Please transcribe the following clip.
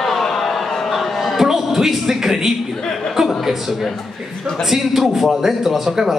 Plot twist incredibile! Come cazzo che è? Si intrufola dentro la sua camera.